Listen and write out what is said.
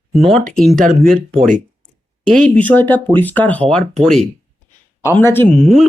Not ইন্টারভিউয়ের পরে। এই বিষয়টা পরিষ্কার হওয়ার পরে আমরা যে মূল